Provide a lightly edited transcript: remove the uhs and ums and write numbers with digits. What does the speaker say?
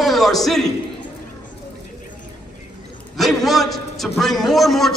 Our city. They want to bring more and more